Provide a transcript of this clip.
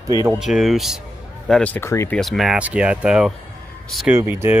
Beetlejuice. That is the creepiest mask yet, though. Scooby-Doo.